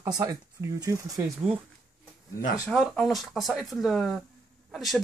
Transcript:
القصائد في اليوتيوب، في الفيسبوك. نعم. اشهار او نشر القصائد على.